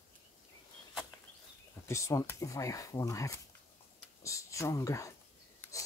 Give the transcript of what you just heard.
This one, if I wanna have stronger.